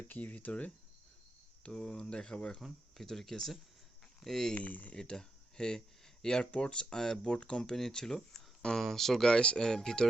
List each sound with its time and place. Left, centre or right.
0.2 s speech: left
1.6 s speech: left
2.6 s speech: centre
4.5 s speech: left
4.9 s speech: centre
6.4 s speech: left
7.8 s speech: centre
9.3 s speech: left